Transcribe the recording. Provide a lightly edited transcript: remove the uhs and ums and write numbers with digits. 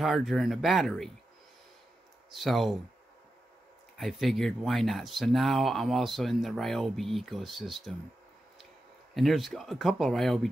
Charger and a battery. So I figured, why not? So now I'm also in the Ryobi ecosystem. And there's a couple of Ryobi.